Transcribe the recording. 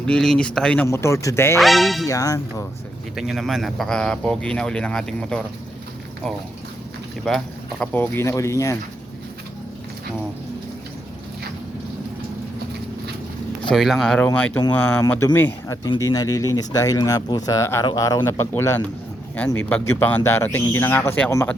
Maglilinis tayo ng motor today. Yan. Oh, so kita nyo naman, napaka-pogi na uli ng ating motor. Oh, diba? Napaka-pogi na uli niyan. Oh. So ilang araw nga itong madumi at hindi nalilinis dahil nga po sa araw-araw na pag-ulan. Yan, may bagyo pa nga darating. Hindi na nga kasi ako.